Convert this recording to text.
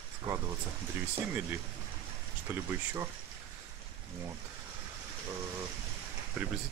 Складываться древесина или что-либо еще. Вот. Приблизительно.